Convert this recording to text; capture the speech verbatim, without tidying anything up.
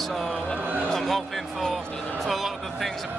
So I'm hoping for, for a lot of good things.